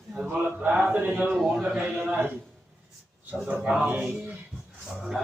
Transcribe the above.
அதுபோல பிரார்த்தனைகள் உங்க கையில தான் இருக்கு. உங்க பணம்.